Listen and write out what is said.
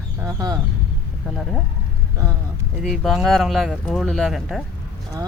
ఆహా. కలర్. ఇది బంగారం లాగా, గోల్డ్ లాగా అంట.